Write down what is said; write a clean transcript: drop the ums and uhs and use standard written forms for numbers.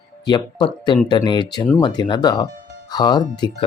78ನೇ ಜನ್ಮದಿನದ ಹಾರ್ದಿಕ.